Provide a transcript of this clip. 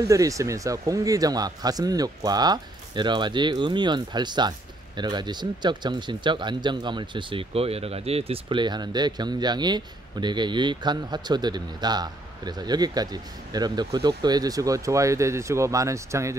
들이 있으면서 공기정화, 가습효과, 여러가지 음이온 발산, 여러가지 심적 정신적 안정감을 줄 수 있고 여러가지 디스플레이 하는데 굉장히 우리에게 유익한 화초들입니다. 그래서 여기까지 여러분들 구독도 해주시고 좋아요도 해주시고 많은 시청해.